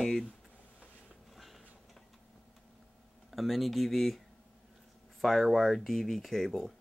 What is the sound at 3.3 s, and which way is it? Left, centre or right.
Speech, centre.